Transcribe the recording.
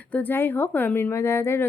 তো যাই হোক, মৃন্ময় দাদাদের।